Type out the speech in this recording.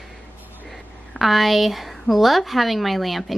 I love having my lamp in